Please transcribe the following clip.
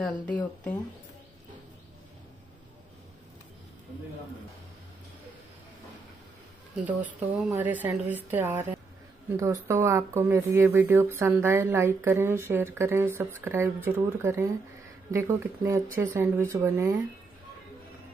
Healthy होते हैं। दोस्तों हमारे सैंडविच तैयार हैं। दोस्तों आपको मेरी ये वीडियो पसंद आए लाइक करें, शेयर करें, सब्सक्राइब ज़रूर करें। देखो कितने अच्छे सैंडविच बने हैं।